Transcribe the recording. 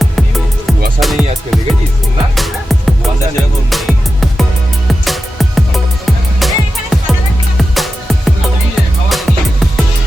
কুয়াশা নেই আজকে, দেখেছিস না? কুয়াশা সেরকম নেই।